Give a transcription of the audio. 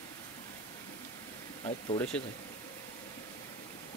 आहेत थोडेसेच आहेत.